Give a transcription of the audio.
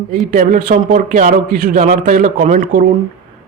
এই ট্যাবলেট সম্পর্কে আরও কিছু জানার থাকলে কমেন্ট করুন।